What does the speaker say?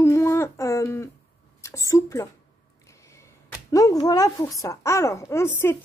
Moins souple. Donc voilà pour ça. Alors, on sait.